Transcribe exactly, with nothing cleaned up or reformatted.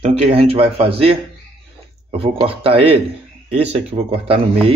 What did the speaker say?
Então o que a gente vai fazer? Eu vou cortar ele. Esse aqui eu vou cortar no meio.